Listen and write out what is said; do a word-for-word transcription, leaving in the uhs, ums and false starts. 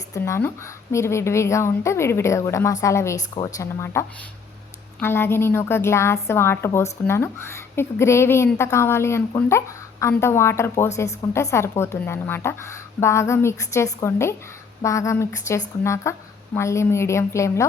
వేస్తున్నాను. మీరు విడివిడిగా ఉంటే విడివిడిగా కూడా మసాలా వేసుకోవచ్చు అన్నమాట. అలాగే నేను ఒక గ్లాస్ వాటర్ పోసుకున్నాను. మీకు గ్రేవీ ఎంత కావాలి అనుకుంటే అంత వాటర్ పోసేసుకుంటే సరిపోతుంది అనమాట. బాగా మిక్స్ చేసుకోండి. బాగా మిక్స్ చేసుకున్నాక మళ్ళీ మీడియం ఫ్లేమ్లో.